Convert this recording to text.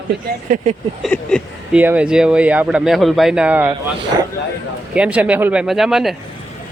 એ હવે જે હોય એ આપણા મેહુલભાઈના. કેમ છે મેહુલભાઈ, મજામાં ને?